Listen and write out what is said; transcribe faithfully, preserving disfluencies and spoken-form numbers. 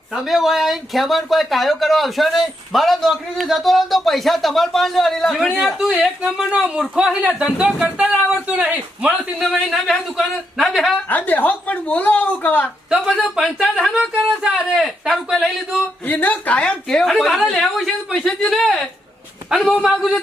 તમે હોય આઈને ખેમાન કોઈ કાયો કરવા આવશો નહીં. મારા નોકરીથી જતો રહો ને તો પૈસા તમારે પાસે લ્યો અઢી લાખ રૂપિયા. જીવણિયા, તું એક નંબરનો મૂર્ખો છે લે, ધંધો કરતા જ આવડતું નહીં. માણસ ઇન્દમય ના બેહા દુકાન ના બેહા. આ બેહોક પણ બોલો આવું કવા. તો પછી પંચાયત હાનો કરે છે? અરે તારું કોઈ લઈ લીધું? એને કાયમ ટેવ પડી અને મારે લેવું છે તો પૈસા લે, અને હું માગું છું.